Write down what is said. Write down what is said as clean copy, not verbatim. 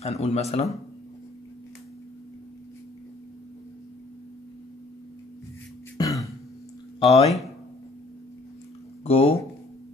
هنقول مثلا I go.